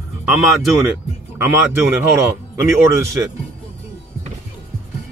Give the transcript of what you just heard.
I'm not doing it. I'm not doing it. Hold on. Let me order this shit.